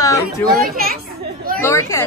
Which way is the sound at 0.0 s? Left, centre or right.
Centre.